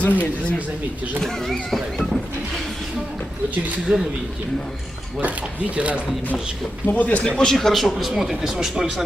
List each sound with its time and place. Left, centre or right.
0.0 s speech: left
1.2 s speech: centre
3.9 s speech: right
5.7 s speech: right
6.8 s speech: left
7.5 s speech: centre